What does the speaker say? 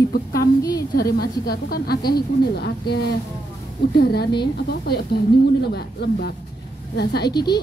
Dibekam ki jare majikanku kan akeh iku lho, akeh udarane apa kayak banyu ngono lho, Mbak, lembab. Lah saiki ki.